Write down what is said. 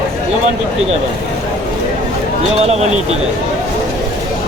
ये 150 का है भाई, ये वाला 180 का है।